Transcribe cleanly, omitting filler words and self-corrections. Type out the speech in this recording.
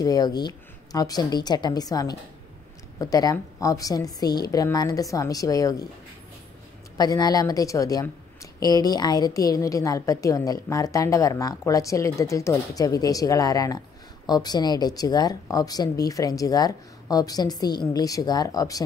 Sivayogi, option D Chattampi Swami. ഉത്തരം option C Brahmananda Swami Sivayogi. 14-ാമത്തെ ചോദ്യം, AD 1741 Marthanda Varma Colachel യുദ്ധത്തിൽ തോൽപ്പിച്ച വിദേശികൾ ആരാണ്? Option A ഡച്ചുകാർ, option B ഫ്രഞ്ചുകാർ, option C ഇംഗ്ലീഷുകാർ, ഓപ്ഷൻ